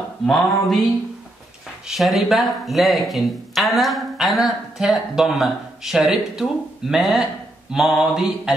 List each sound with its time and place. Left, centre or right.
0.3 s speech: centre
1.9 s speech: centre